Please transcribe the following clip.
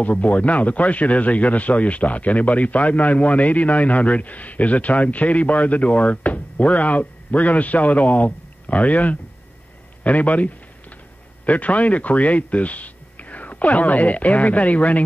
Overboard. Now, the question is, are you going to sell your stock? Anybody? 591-8900 is a time. Katie barred the door. We're out. We're going to sell it all. Are you? Anybody? They're trying to create this. Well, everybody running.